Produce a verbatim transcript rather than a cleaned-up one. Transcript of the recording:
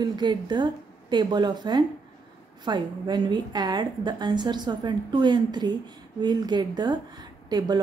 We'll get the table of an five. When we add the answers of an two and three, we will get the table.